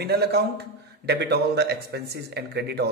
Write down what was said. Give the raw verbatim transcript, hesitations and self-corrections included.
Nominal account, debit all the expenses and credit all.